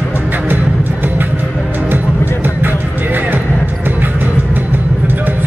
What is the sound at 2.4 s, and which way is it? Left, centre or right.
Music, right.